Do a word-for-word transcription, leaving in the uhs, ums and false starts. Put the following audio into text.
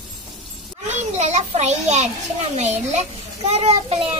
ஆனியன்ல எல்லாம் ஃப்ரை ஆயிடுச்சு. நம்ம எல்லாம் கருவேப்பிலை.